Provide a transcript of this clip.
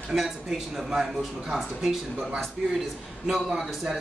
Emancipation of my emotional constipation, but my spirit is no longer satisfied.